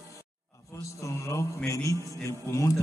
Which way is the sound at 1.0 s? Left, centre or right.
Left.